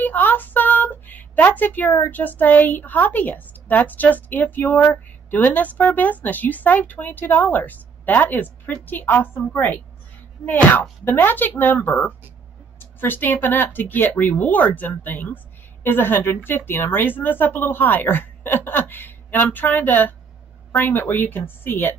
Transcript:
Awesome. That's if you're just a hobbyist. That's just if you're doing this for a business. You save $22. That is pretty awesome great. Now, the magic number for Stampin' Up! To get rewards and things is 150, and I'm raising this up a little higher. And I'm trying to frame it where you can see it.